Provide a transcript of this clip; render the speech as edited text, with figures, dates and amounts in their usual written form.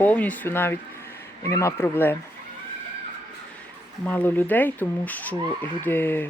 Повністю навіть і нема проблем. Мало людей, тому що люди.